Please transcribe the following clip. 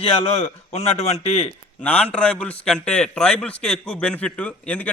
ఏరియాలో ఉన్నటువంటి non tribals కంటే ట్రైబల్స్కి ఎక్కువ బెనిఫిట్. ఎందుకంటే